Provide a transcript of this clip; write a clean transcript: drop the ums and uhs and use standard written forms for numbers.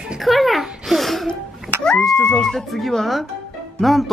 こら。そして次はなんと。